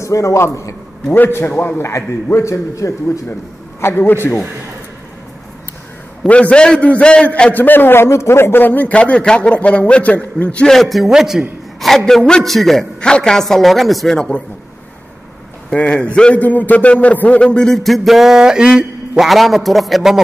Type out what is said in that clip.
Nisbayna waa maxay? Wejan waa la cadeeyey, wejan min jihati wejina, xagga wejiga. Wa Zaydu, Zayd, ajmalu waa mid qurux badan, minka adiga kaa qurux badan, wejan min jihati wejin, xagga wejiga halkaasa looga nisbayna qurux badan. Zaydun mubtada marfuucu bilibtidaa'i wa calaamatu rafci dama.